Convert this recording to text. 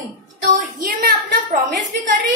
तो ये मैं अपना प्रॉमिस भी कर रही।